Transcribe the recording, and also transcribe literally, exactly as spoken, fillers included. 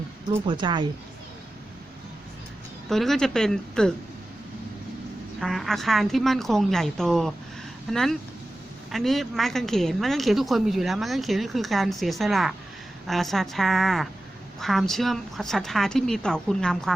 รูปหัวใจ ตัวนี้ก็จะเป็นตึก อาคารที่มั่นคงใหญ่โตอันนั้น อันนี้ไม้กางเขนไม้กางเขนทุกคนมีอยู่แล้วไม้กางเขนก็คือการเสียสละ ศรัทธาความเชื่อศรัทธาที่มีต่อคุณงามความ